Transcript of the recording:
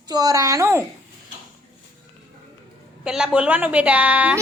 94. પેલા બોલવાનું બેટા.